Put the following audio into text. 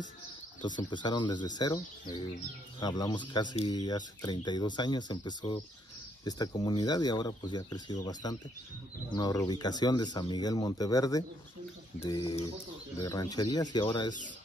Entonces empezaron desde cero, hablamos casi hace 32 años empezó esta comunidad y ahora pues ya ha crecido bastante. Una reubicación de San Miguel Monteverde, de rancherías, y ahora es